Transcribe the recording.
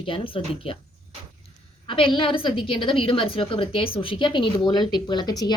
ശ്രദ്ധിക്കുക. അപ്പോൾ എല്ലാവരും ശ്രദ്ധിക്കേണ്ടത് വീടും പരിസരമൊക്കെ വൃത്തിയായി സൂക്ഷിക്കുക. പിന്നെ ഇതുപോലുള്ള ടിപ്പുകളൊക്കെ ചെയ്യുക.